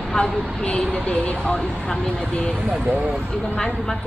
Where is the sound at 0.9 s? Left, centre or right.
Left.